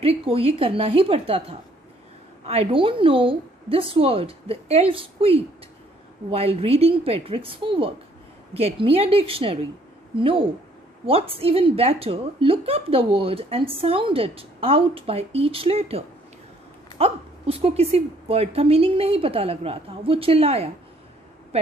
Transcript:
Patrick को ये करना ही पड़ता था। I don't know this word, the elf squeaked while reading Patrick's homework. Get me a dictionary. No, what's even better, look up the word and sound it out by each letter. अब उसको किसी word का meaning नहीं पता लग रहा था। वो चिल्लाया।